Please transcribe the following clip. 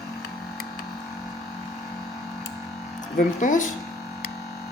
Вимкнулось?